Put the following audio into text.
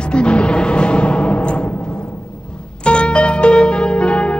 వస్తానండి.